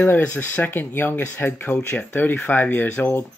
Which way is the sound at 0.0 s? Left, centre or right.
Left.